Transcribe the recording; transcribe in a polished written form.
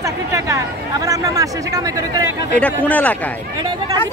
চাকরির টাকা আবার আমরা মাস শেষে কামাই করে করে 1000। এটা কোন এলাকায়? এটা।